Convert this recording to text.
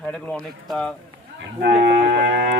এগুলো অনেকটা খুবই একটা high quality।